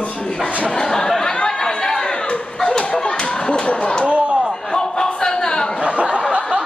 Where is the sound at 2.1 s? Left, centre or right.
Left.